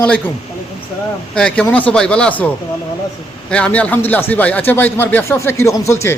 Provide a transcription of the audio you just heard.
আলাইকুম। ওয়ালাইকুম সালাম। হ্যাঁ, কেমন আছো ভাই? ভালো আছো? ভালো, ভালো আছো? হ্যাঁ, আমি আলহামদুলিল্লাহ আছি ভাই। আচ্ছা ভাই, তোমার ব্যবসা ব্যবসা কিরকম চলছে?